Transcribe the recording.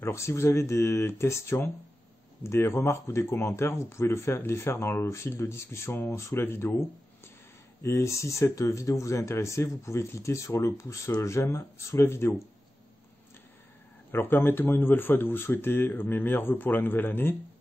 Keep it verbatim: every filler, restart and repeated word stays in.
Alors si vous avez des questions, des remarques ou des commentaires, vous pouvez le faire, les faire dans le fil de discussion sous la vidéo. Et si cette vidéo vous a intéressé, vous pouvez cliquer sur le pouce j'aime sous la vidéo. Alors permettez-moi une nouvelle fois de vous souhaiter mes meilleurs vœux pour la nouvelle année.